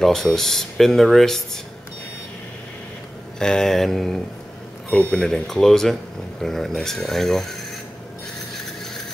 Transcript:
Also spin the wrist and open it and close it. Put it at a nice little angle.